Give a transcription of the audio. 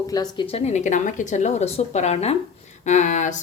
Class kitchen. இன்றைக்கி நம்ம கிச்சனில் ஒரு சூப்பரான